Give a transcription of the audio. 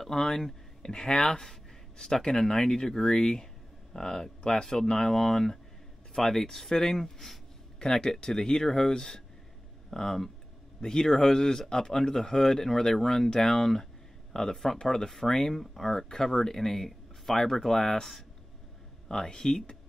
Line in half, stuck in a 90-degree glass-filled nylon 5/8 fitting. Connect it to the heater hose. The heater hoses up under the hood and where they run down the front part of the frame are covered in a fiberglass heat.